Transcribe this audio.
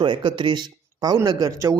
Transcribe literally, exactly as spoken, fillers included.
એકત્રીસ, ભાવનગર ચૌદ.